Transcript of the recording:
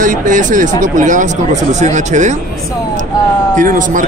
IPS de 5 pulgadas con resolución HD. Tiene unos marcos.